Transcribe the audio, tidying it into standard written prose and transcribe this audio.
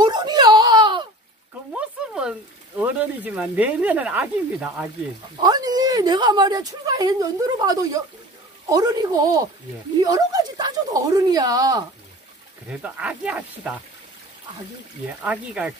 어른이야. 그 모습은 어른이지만 내면은 아기입니다, 아기. 아니, 내가 말이야, 출가한 연도로 봐도 어른이고, 예. 여러 가지 따져도 어른이야. 그래도 아기 합시다. 아기? 예, 아기가.